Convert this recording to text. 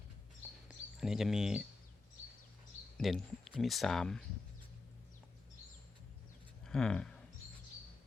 อันนี้จะมี เด่นจะมี3 5